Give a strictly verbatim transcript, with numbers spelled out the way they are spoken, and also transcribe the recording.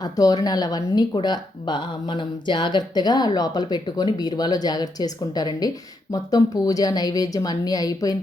ఆ తోరణాలు అవన్నీ కూడా బా మనం జాగ్రత్తగా లోపల పెట్టుకొని బీరువాలో జాగ్రత్త చేసుకుంటారండి. మొత్తం పూజ నైవేద్యం అన్నీ అయిపోయిన.